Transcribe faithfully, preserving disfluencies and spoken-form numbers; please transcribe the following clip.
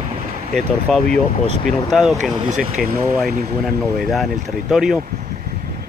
Héctor Fabio Ospina Hurtado, que nos dice que no hay ninguna novedad en el territorio.